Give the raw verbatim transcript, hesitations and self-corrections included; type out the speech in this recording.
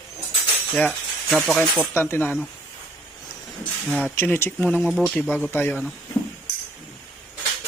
Kaya napaka-importante na ano, na chine-check mo ng mabuti bago tayo ano.